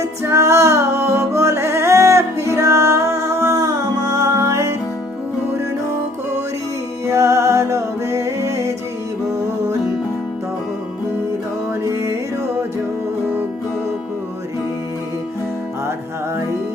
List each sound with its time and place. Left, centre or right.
0.0 s music: right
7.1 s music: right
11.8 s music: right